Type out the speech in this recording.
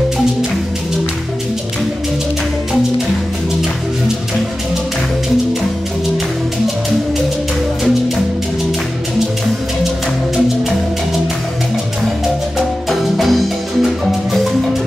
(no speech)